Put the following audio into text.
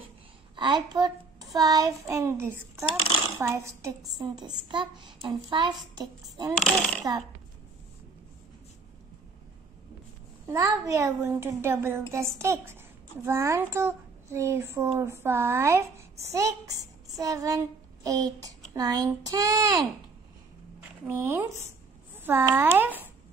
I put 5 in this cup, 5 sticks in this cup, and 5 sticks in this cup. Now we are going to double the sticks. 1, 2, 3, 4, 5, 6, 7, 8, 9, 10. Means 5.